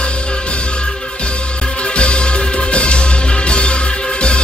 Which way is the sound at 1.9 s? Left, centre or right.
Left.